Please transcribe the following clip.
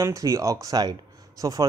3 oxide. So for